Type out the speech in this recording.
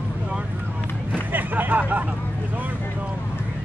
His arms are long. His arms are long.